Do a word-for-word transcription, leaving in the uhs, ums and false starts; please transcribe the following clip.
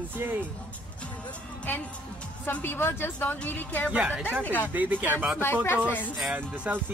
Yay! And some people just don't really care about Yeah, the exactly. technical. They, they care about the Hence my presence. photos And the selfies.